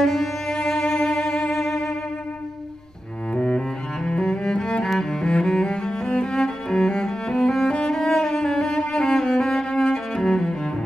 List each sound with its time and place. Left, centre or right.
0.0 s music: centre
3.3 s cello: centre